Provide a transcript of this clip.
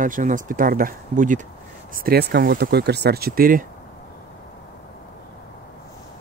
Дальше у нас петарда будет с треском. Вот такой Корсар 4.